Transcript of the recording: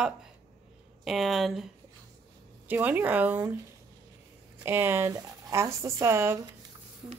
And do on your own and ask the sub.